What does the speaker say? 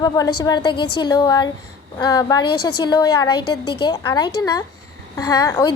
পলাশিপাড়াতে গেছিলো আর বাড়ি এসেছিলো ওই 2:30-এর দিকে, 2:30 না, হ্যাঁ ওই।